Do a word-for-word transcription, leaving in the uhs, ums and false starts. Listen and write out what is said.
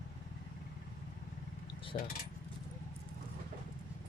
Isa.